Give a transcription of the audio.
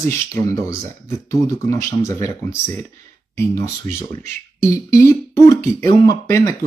Estrondosa de tudo que nós estamos a ver acontecer em nossos olhos. E porque é uma pena que